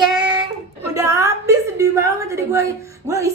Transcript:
Udah habis, sedih banget. Jadi gue.